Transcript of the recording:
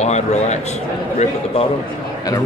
Wide, relaxed grip at the bottom and a